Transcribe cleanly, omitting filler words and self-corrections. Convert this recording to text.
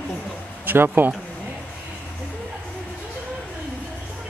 Japon.